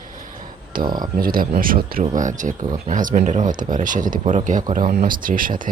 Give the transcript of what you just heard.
তো আপনি যদি আপনার শত্রু বা যে কেউ আপনার হাজব্যান্ডেরও হতে পারে, সে যদি পরকীয়া করে অন্য স্ত্রীর সাথে।